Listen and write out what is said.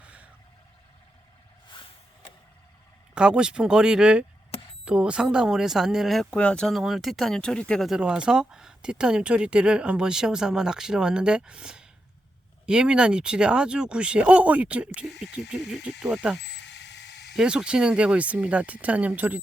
가고 싶은 거리를 또 상담을 해서 안내를 했고요. 저는 오늘 티타늄 초리대가 들어와서 티타늄 초리대를 한번 시험 삼아 낚시를 왔는데 예민한 입질에 아주 good이에 입질, 입질, 입질, 입질, 입질 또 왔다. 계속 진행되고 있습니다. 티타늄 초리.